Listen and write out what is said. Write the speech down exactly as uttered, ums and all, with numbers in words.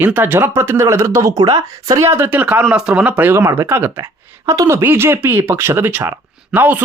ಇಂಥ ಜನಪ್ರತಿನಿಧಿಗಳ ವಿರುದ್ಧವೂ ಕೂಡ ಸರಿಯಾದ ರೀತಿಯಲ್ಲಿ ಕಾನೂನಾಸ್ತ್ರವನ್ನು ಪ್ರಯೋಗ ಮಾಡಬೇಕಾಗತ್ತೆ. ಮತ್ತೊಂದು ಬಿಜೆಪಿ ಪಕ್ಷದ ವಿಚಾರ. ನಾವು.